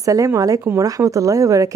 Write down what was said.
السلام عليكم ورحمة الله وبركاته.